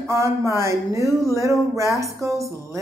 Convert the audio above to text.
On my new Little Rascals.